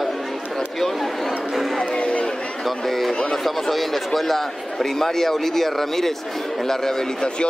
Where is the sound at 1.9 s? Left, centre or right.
Left.